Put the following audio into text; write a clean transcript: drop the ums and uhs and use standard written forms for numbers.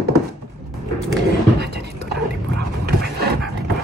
Nah, jadi itu nanti pura-pura, itu nanti.